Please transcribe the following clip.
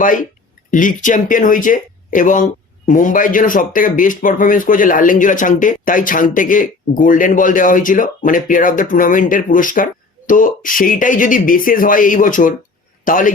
League champion হয়েছে এবং মুম্বাইয়ের জন্য সব থেকে বেস্ট পারফরমেন্স করেছে লাললিয়ানজুয়ালা ছাংতে, তাই ছাংটেকে গোল্ডেন বল দেওয়া হয়েছিল, মানে player of the টুর্নামেন্টের পুরস্কার। তো সেইটাই যদি বেসেস হয় এই বছর, তাহলে।